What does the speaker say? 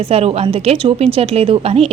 అందుకే చూపించట్లేదు అని.